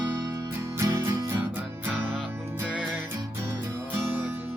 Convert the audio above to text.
사방 가운데 보여진.